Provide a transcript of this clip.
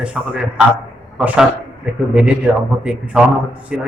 সকলের হাত প্রসার একটু বেড়ে যে অভ্যর্থী একটু সহানুভূতিশীল।